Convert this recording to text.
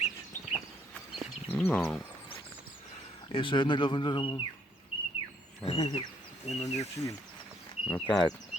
No. Jeszcze jednego wędrza mu. Jedno nie czynim. No tak.